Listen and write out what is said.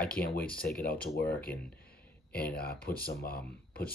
I can't wait to take it out to work and put some